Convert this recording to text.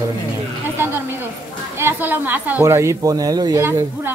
Están dormidos. Era solo masa. Por ahí ponelo y él.